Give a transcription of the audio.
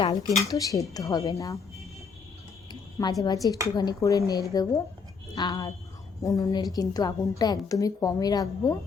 চাল কিন্তু সেদ্ধ হবে না। মাঝে মাঝে একটুখানি করে নেড়ে দেবো। আর উনুনের কিন্তু আগুনটা একদমই কমই রাখবো।